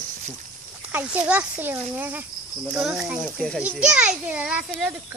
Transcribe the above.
খাইছে গো সুলেমানে। সুলেমানে কে খাইছে? ইগে খাইছে, রাসেলও দুঃখ।